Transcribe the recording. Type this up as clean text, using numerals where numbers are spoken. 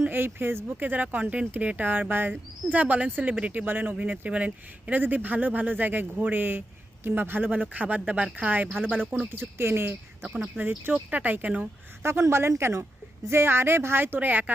এই ফেসবুকে যারা কন্টেন্ট ক্রিয়েটার বা যা বলেন সেলিব্রিটি বলেন, অভিনেত্রী বলেন, এরা যদি ভালো ভালো জায়গায় ঘোরে কিংবা ভালো ভালো খাবার দাবার খায়, ভালো ভালো কোনো কিছু কেনে, তখন আপনাদের চোখটাটাই কেন? তখন বলেন কেন যে আরে ভাই তোরা একা।